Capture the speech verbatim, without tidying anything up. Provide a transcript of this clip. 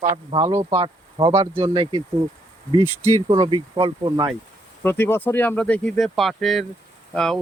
পাট ভালো পাট হবার জন্যে কিন্তু বৃষ্টির কোনো বিকল্প নাই। প্রতি বছরই আমরা দেখি যে পাটের।